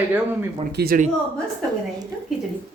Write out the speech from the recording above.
ગયો મમ્મી પણ ખીચડી. બહુ મસ્ત બનાવી તો ખીચડી.